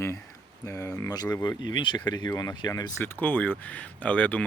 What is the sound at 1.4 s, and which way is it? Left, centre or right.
Speech, left.